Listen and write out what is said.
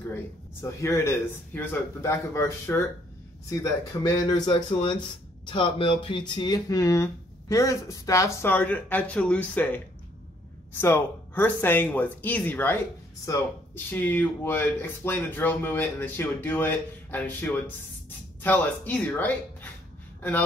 Great. So here it is. Here's the back of our shirt. See that Commander's Excellence, Top Male PT. Here's Staff Sergeant Echaluce. So her saying was easy, right? So she would explain the drill movement and then she would do it and she would tell us, easy, right? And that